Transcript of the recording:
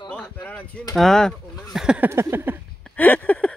Vamos a esperar al chino. Ajá.